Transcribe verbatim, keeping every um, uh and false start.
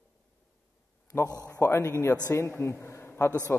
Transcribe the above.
Noch vor einigen Jahrzehnten hat es